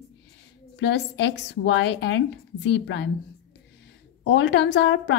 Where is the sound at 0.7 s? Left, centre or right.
Left.